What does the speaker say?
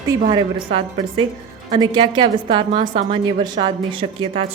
અતિ ભારે વરસાદ પડશે અને કયા કયા વિસ્તારમાં સામાન્ય વરસાદની શક્યતા છે.